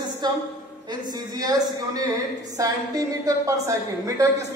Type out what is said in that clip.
System in CGS unit centimetre per second. Metre किस